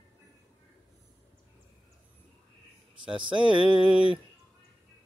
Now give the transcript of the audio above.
Sassy.